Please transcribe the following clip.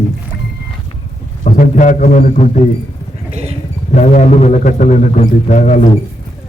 అసంఖ్యాకమైనటువంటి త్యాగాలు, వెలకట్టలేనటువంటి త్యాగాలు.